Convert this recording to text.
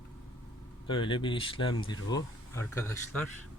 Böyle bir işlemdir bu arkadaşlar.